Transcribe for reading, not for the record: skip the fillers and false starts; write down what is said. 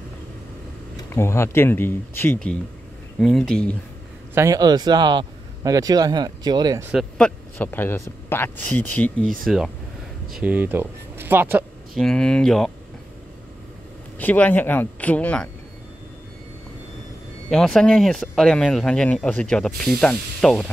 哦，它电笛、汽笛、鸣笛。3月24号那个7号9点10分，所拍摄是87714哦，七度发车经由西部干线开往竹南，然后三线线12辆免组3029的皮蛋豆。